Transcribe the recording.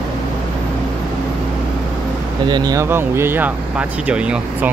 再见，你要放5月1号8790哦，中。